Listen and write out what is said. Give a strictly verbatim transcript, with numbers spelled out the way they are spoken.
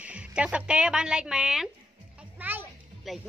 ចឹងសុកេបានលេខម៉ាន? លេខបី។ លេខ